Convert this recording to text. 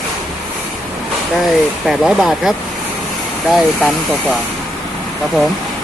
ได้800 บาทครับ ได้ตันกว่าๆครับผม